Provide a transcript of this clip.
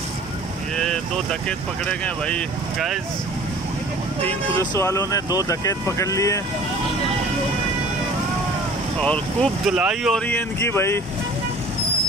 ये दो डकैत पकड़े गए भाई। गाइस, तीन पुलिस वालों ने दो डकैत पकड़ लिए और खूब धुलाई हो रही है इनकी भाई।